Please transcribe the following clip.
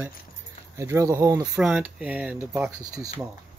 I drilled a hole in the front and the box is too small.